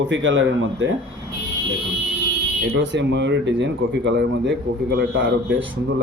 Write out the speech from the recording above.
Coffee কালারের মধ্যে দেখুন, এটা হচ্ছে ময়ূরের ডিজাইন কফি কালারের মধ্যে। কফি কালারটা আরও বেশ সুন্দর।